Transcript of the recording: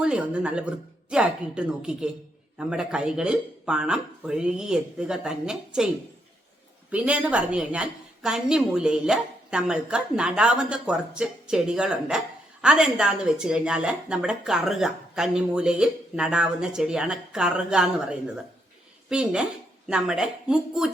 ഒന്ന് നല്ല വൃത്തിയാക്കിയിട്ട് നോക്കിക്കേ, നമ്മുടെ കൈകളിൽ പണം ഒഴുകിയെത്തുക തന്നെ ചെയ്യും. പിന്നെ എന്ന് പറഞ്ഞു കഴിഞ്ഞാൽ കന്നിമൂലയിൽ നമ്മൾക്ക് നടാവുന്ന കുറച്ച് ചെടികളുണ്ട്. അതെന്താന്ന് വെച്ച് കഴിഞ്ഞാൽ നമ്മുടെ കറുക, കന്നിമൂലയിൽ നടാവുന്ന ചെടിയാണ് കറുക എന്ന് പറയുന്നത്. പിന്നെ നമ്മുടെ മുക്കൂറ്റി.